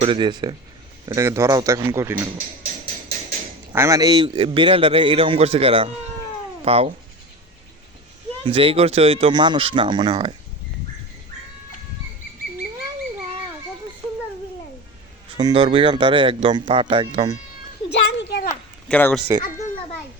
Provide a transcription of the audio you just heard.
করে দিয়েছে। এটাকে ধরাও তো এখন কঠিন হবো। আইমান, এই বিড়ালটারে এরকম করছে কারা? পাও যেই করছে ওই তো মানুষ না মনে হয়। সুন্দর বিড়ালটারে একদম পাটা একদম জানি কেরা কেরা করছে? আব্দুল্লাহ ভাই।